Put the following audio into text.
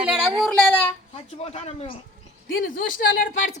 లేడా ఊరు లేదా? చచ్చిపోతాను మేము. దీన్ని చూసిన లేడు పడిచి.